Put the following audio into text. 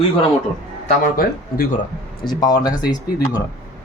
দুই ঘোড়া মোটর, তামার কয়েল, দুই ঘোড়া। এই যে পাওয়ার দেখা যাচ্ছে এইচপি, দুই ঘোড়া।